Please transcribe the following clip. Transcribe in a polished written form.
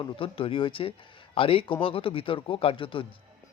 নতুন তৈরি হয়েছে। আর এই ক্রমাগত বিতর্ক কার্যত।